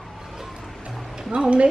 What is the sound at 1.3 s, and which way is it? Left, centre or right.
Speech, right.